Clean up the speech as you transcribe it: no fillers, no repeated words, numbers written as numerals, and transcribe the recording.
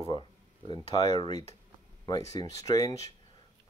Over the entire reed. Might seem strange,